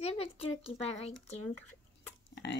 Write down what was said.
A little bit tricky, but I doing.